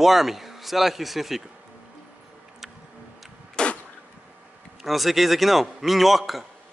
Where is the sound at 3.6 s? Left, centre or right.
Centre.